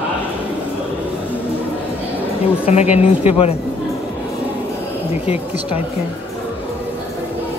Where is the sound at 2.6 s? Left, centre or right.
Left.